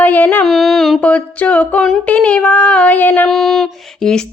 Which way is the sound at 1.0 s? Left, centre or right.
Left.